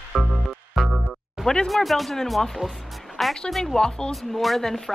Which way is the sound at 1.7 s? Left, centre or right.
Centre.